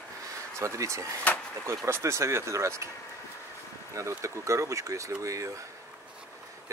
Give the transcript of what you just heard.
Смотрите, такой простой совет дурацкий. Надо вот такую коробочку, если вы ее...